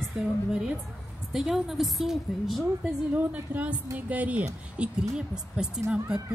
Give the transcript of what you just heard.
Сторон дворец стоял на высокой желто-зелено-красной горе, и крепость, по стенам которой